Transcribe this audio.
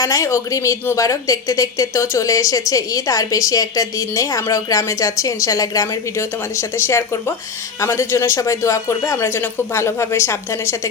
জানাই অগ্রিম ঈদ মুবারক। দেখতে দেখতে তো চলে এসেছে ঈদ, আর বেশি একটা দিন নেই। আমরাও গ্রামে যাচ্ছি, ইনশাল্লাহ গ্রামের ভিডিও তোমাদের সাথে শেয়ার করব। আমাদের জন্য সবাই দোয়া করবে, আমরা যেন খুব ভালোভাবে সাবধানের সাথে।